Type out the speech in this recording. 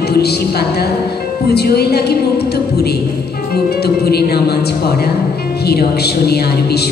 তুলসী পাতা পুজোয় লাগে মুক্তপুরে, মুক্তপুরে নামাজ পড়া, হীরক শোনে আরবি।